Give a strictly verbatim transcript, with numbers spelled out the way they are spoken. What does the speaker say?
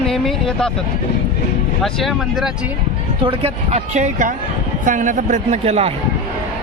नेहमी येत असत. अशा या मंदिराची थोडक्यात आख्यायिका सांगण्याचा प्रयत्न केला आहे.